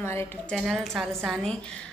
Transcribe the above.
हमारे YouTube channel सालू सानी।